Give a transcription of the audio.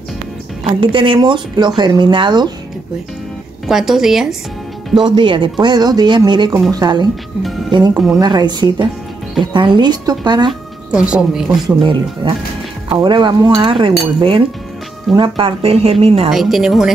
Aquí tenemos los germinados. ¿Cuántos días? 2 días. Después de 2 días, mire cómo salen. Tienen como una raicita. Están listos para consumirlos, ¿verdad? Ahora vamos a revolver una parte del germinado. Ahí tenemos una